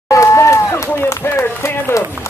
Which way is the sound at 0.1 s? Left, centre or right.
Left.